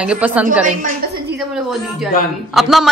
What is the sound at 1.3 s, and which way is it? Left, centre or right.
A woman's voice, centre.